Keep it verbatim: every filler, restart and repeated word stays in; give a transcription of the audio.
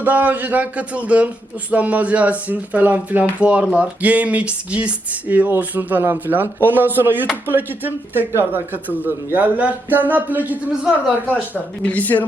Daha önceden katıldığım Uslanmaz Yasin falan filan fuarlar. GameX, Gist e, olsun falan filan. Ondan sonra YouTube plaketim, tekrardan katıldığım yerler. Bir tane daha plaketimiz vardı arkadaşlar. Bilgisayarım.